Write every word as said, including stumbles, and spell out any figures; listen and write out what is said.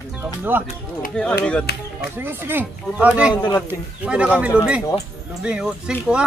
Kami dua. Okay, ah, Oh, sige, sige. Adi. May na kami lubi. Lubi, oh, singko ha.